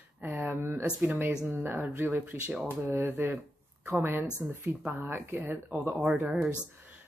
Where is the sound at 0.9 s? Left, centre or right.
Right.